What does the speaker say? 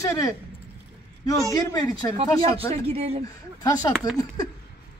İçeri. Yok, girmeyin içeri. Taş Kapıyı aç da atın. girelim. Taş atın.